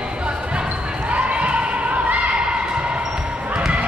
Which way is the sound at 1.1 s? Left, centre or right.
Right.